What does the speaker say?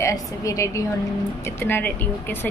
ऐसे भी रेडी हो, इतना रेडी होके।